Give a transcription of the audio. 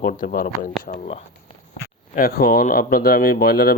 করতে পারবো ইনশাআল্লাহ। এখন আপনাদের আমি ব্রয়লারের।